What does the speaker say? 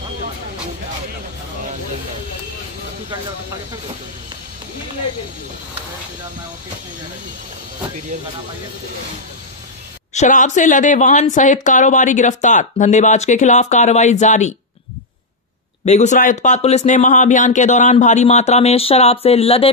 शराब से लदे वाहन सहित कारोबारी गिरफ्तार, धंधेबाज के खिलाफ कार्रवाई जारी। बेगूसराय उत्पाद पुलिस ने महाअभियान के दौरान भारी मात्रा में शराब से लदे।